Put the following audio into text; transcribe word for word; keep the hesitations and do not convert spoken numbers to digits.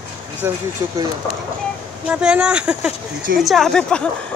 你上去就可以了。那边呢？你就 Sabi pa.